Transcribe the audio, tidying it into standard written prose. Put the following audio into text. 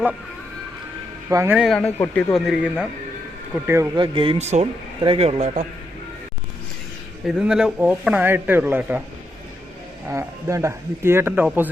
അപ്പോൾ അങ്ങനെയാണ് കൊട്ടിയത്ത് വന്നിരിക്കുന്ന കുട്ടികൾക്ക് ഗെയിം സോൺ ഇത്രയൊക്കെ ഉള്ളു കേട്ടോ. ഇത് നല്ല ഓപ്പൺ ആയിട്ടേ ഉള്ളൂ കേട്ടോ. ഇതാണ്ട ഈ തിയേറ്ററിന്റെ ഓപ്പോസിറ്റ്.